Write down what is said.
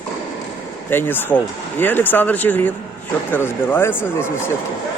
Теннис-холл. И Александр Чигрин четко разбирается здесь у сетки.